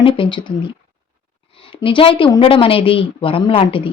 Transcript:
పెంచుతుంది. నిజాయితీ ఉండడం అనేది వరం లాంటిది.